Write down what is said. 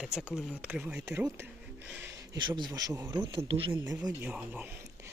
Це коли ви відкриваєте рот, і щоб з вашого рота дуже не воняло.